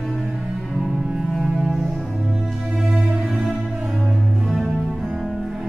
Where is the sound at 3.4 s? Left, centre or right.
Centre.